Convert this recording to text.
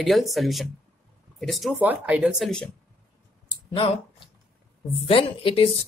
Ideal solution. It is true for ideal solution. Now, when it is